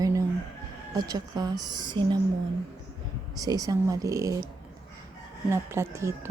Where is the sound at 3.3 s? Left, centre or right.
Centre.